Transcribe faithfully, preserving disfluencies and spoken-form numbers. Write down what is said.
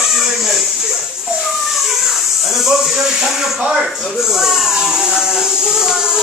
Doing this. And the boat started coming apart.